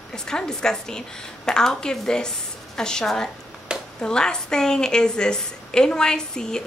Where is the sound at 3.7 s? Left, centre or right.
Centre.